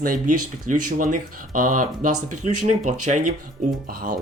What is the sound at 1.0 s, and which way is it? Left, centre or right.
Speech, right.